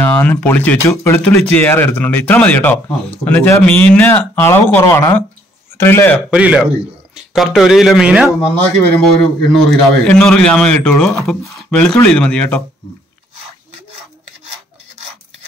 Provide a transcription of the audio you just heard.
ഞാൻ പൊളിച്ചു വെച്ചു. വെളുത്തുള്ളി ഇച്ചിരി ഏറെ എടുത്തിട്ടുണ്ട്. ഇത്ര മതി കേട്ടോ. എന്നുവെച്ചാൽ മീനിന് അളവ് കുറവാണ്. എത്ര കിലോയോ? 1 kilo correct. 1 kilo മീന് നന്നാക്കി വരുമ്പോ ഒരു 800 ഗ്രാമേ 800 ഗ്രാമേ കിട്ടുള്ളൂ. അപ്പം വെളുത്തുള്ളി ഇത് മതി കേട്ടോ.